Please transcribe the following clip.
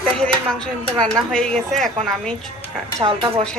তেহেরির মাংস কিন্তু রান্না হয়ে গেছে। এখন আমি চাউলটা বসাই।